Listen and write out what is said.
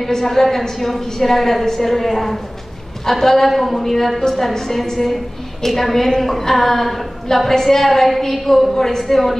Empezar la canción, quisiera agradecerle a toda la comunidad costarricense y también a la presea Ray Tico por este bonito.